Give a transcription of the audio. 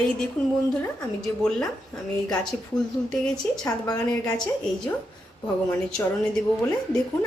এই দেখুন বন্ধুরা, আমি যে বললাম আমি ওই গাছে ফুল তুলতে গেছি, ছাদ বাগানের গাছে, এই যে ভগবানের চরণে দেবো বলে। দেখুন।